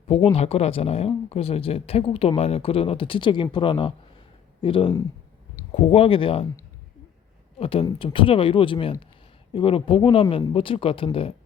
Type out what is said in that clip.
복원할 거라잖아요. 그래서 이제 태국도 만약 그런 어떤 지적 인프라나 이런 고고학에 대한 어떤 좀 투자가 이루어지면 이거를 복원하면 멋질 것 같은데.